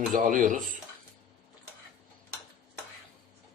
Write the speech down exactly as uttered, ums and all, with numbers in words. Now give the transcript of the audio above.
Alıyoruz.